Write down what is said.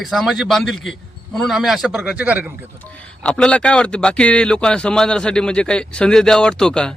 एक सामाजिक बांधिलकी म्हणून आम्ही अशा प्रकारचे कार्यक्रम घेतो. आपल्याला काय वाटतं, बाकी लोकांना समाजासाठी म्हणजे काही संदेश द्यावा वाटतो का?